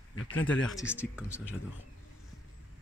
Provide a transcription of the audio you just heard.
Il y a plein d'allées artistiques comme ça, j'adore.